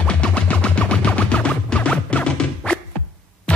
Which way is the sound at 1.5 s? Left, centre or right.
Left.